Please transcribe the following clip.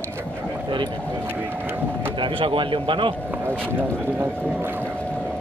Περίμενε. Τραβήσω ακόμα λίγο πάνω.